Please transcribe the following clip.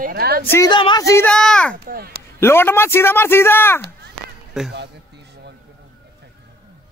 सीधा मार, सीधा लोट मत, सीधा मार, सीधा।